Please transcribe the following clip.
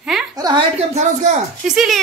हैं? अरे हाइट कम था ना उसका, इसीलिए।